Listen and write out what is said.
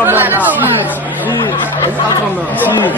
Sì, altro no. Sì.